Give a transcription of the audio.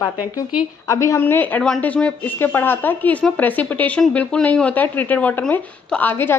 पाते हैं, क्योंकि अभी हमने एडवांटेज में इसके पढ़ा था कि इसमें प्रेसिपिटेशन बिल्कुल नहीं होता है ट्रीटेड वाटर में, तो आगे जाके।